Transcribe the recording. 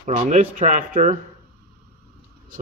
But on this tractor, so